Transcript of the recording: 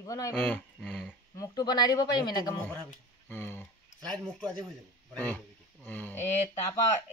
দিব নোৱাৰিব। মুখটো বনাই দিব পাৰিম এনেকৈ মুখ। শ্লাইড মুখটো আজি হৈ যাব, বনাই দিব। এই তাৰপৰা।